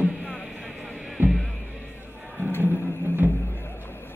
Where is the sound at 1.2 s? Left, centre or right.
Right.